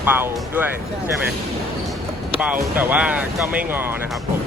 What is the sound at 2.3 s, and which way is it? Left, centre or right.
Speech, centre.